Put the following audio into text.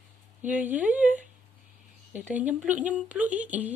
Ya. Udah nyempluk-nyempluk.